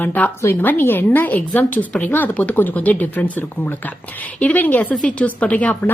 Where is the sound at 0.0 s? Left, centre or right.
Left.